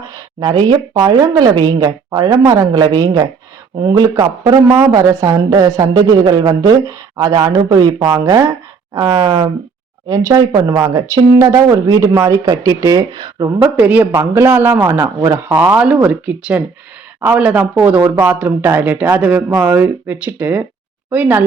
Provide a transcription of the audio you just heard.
நிறைய பழங்களை வைங்க, பழமரங்களை வைங்க. உங்களுக்கு அப்புறமா வர சந்ததியர்கள் வந்து அதை அனுபவிப்பாங்க, என்ஜாய் பண்ணுவாங்க. சின்னதாக ஒரு வீடு மாதிரி கட்டிட்டு, ரொம்ப பெரிய பங்களாலாம் வேணாம், ஒரு ஹாலு ஒரு கிச்சன் அவ்வளோதான் போதும். ஒரு பாத்ரூம் டாய்லெட் அதை வச்சுட்டு போய் நல்லா.